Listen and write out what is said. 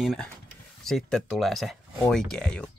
Niin sitten tulee se oikea juttu.